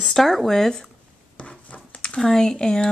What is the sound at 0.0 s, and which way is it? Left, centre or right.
Speech, centre.